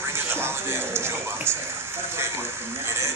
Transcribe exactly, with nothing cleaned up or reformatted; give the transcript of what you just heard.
Ring in the holidays with Joe Boxer. Kmart. Get in.